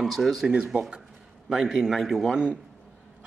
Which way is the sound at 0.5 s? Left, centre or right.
Centre.